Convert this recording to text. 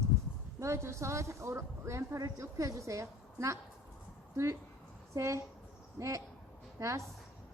넣어줘서 왼팔을 쭉 펴주세요. 하나, 둘, 셋, 넷, 다섯.